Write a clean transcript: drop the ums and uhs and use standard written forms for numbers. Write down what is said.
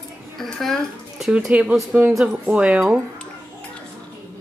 Uh-huh. 2 tablespoons of oil.